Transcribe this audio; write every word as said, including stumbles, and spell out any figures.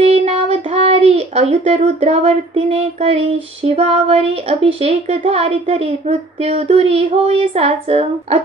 नावधारी अयुत रुद्रावर्तिने करी शिवावरी अभिषेक धारी तरी मृत्यू दुरी होय साच.